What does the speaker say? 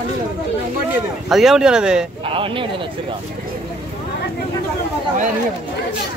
அது ஏன் வண்டி தானே அது? வண்டி வச்சிருக்கான்.